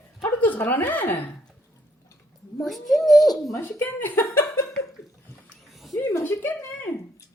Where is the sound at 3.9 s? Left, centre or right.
Left.